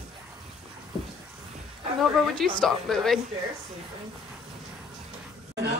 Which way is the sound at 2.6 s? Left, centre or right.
Centre.